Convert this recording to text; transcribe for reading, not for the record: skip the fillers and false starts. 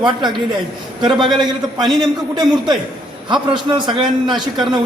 वाट लागलेली आहे. खरं बघायला गेलं तर पाणी नेमकं कुठे मुरतं आहे हा प्रश्न सगळ्यांना नाशिककरांना.